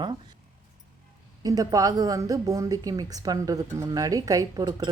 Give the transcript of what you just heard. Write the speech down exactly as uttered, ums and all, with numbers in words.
இந்த பாகு வந்து பூந்திக்கு மிக்ஸ் பண்ணுறதுக்கு முன்னாடி கை பொறுக்கிற.